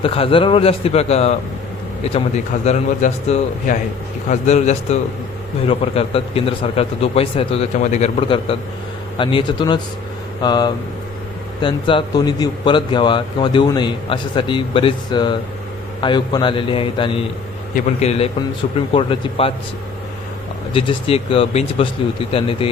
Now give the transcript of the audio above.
तर खासदारांवर जास्ती प्रकार याच्यामध्ये खासदारांवर जास्त हे आहे की खासदार जास्त गैरवापर करतात, केंद्र सरकारचा जो पैसा आहे तो त्याच्यामध्ये गडबड करतात आणि याच्यातूनच त्यांचा तो निधी परत घ्यावा किंवा देऊ नये अशासाठी बरेच आयोग पण आलेले आहेत आणि हे पण केलेलं आहे. पण सुप्रीम कोर्टाची 5 जजेसची एक बेंच बसली होती, त्यांनी ते.